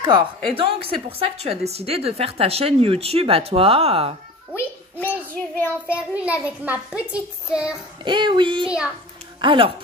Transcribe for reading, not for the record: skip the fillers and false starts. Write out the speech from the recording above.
D'accord. Et donc, c'est pour ça que tu as décidé de faire ta chaîne YouTube à toi. Oui, mais je vais en faire une avec ma petite sœur. Eh oui. Théa. Alors,